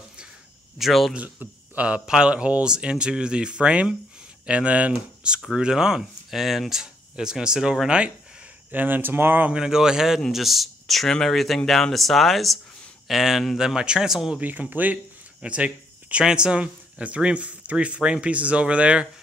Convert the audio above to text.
Drilled pilot holes into the frame and then screwed it on. And it's going to sit overnight. And then tomorrow I'm going to go ahead and just trim everything down to size. And then my transom will be complete. I'm going to take the transom and three frame pieces over there.